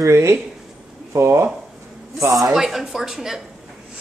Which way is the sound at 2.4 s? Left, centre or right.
Centre.